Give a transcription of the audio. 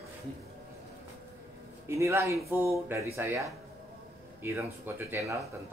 Inilah info dari saya, Ireng Sukoco Channel, tentang